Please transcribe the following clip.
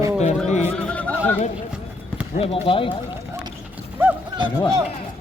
13, no good. Rebound by 21.